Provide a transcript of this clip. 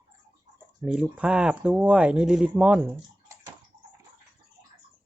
มีรูปภาพด้วย นี่ลิลิตมอน